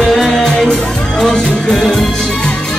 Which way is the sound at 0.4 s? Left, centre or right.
Centre.